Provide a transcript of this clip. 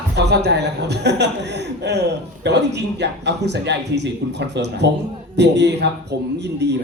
เขาเข้าใจแล้วครับ เออแต่ว่าจริงๆ อยากเอาคุณสัญญาอีกทีสิคุณ confirm หน่อย ผมยินดีครับ ผมยินดี